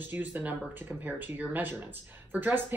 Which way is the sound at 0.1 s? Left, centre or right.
Right.